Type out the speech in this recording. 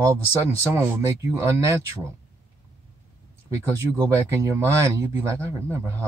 All of a sudden, someone will make you unnatural because you go back in your mind and you'll be like, I remember how